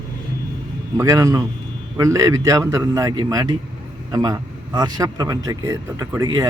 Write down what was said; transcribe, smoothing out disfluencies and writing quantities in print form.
ಮಗನನ್ನು ಒಳ್ಳೆಯ ವಿದ್ಯಾವಂತರನ್ನಾಗಿ ಮಾಡಿ ನಮ್ಮ ಆರ್ಷ ಪ್ರಪಂಚಕ್ಕೆ ದೊಡ್ಡ ಕೊಡುಗೆಯಾಗಿ.